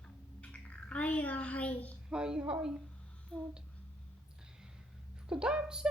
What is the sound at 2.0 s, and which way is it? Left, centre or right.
Speech, centre.